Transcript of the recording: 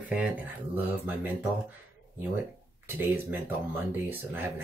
Fan, and I love my menthol. You know what? Today is Menthol Monday, so and I haven't